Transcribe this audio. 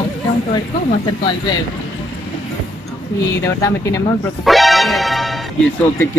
Tengo que ver cómo hacer con el bebé. Y de verdad me tiene muy preocupada. ¿Y eso qué?